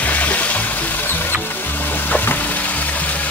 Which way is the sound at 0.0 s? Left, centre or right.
Left.